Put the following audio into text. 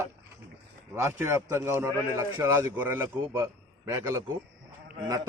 రాష్ట్ర వ్యాప్తంగా ఉన్నటువంటి లక్షలాది గొర్రెలకు, మేకలకు నట్ట.